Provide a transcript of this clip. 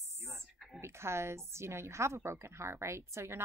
because, you know, you have a broken heart, right? So you're not